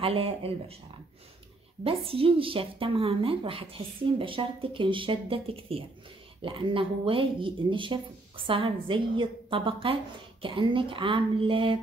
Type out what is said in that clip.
على البشرة. بس ينشف تماما راح تحسين بشرتك انشدت كثير، لأنه هو نشف صار زي الطبقة كأنك عاملة.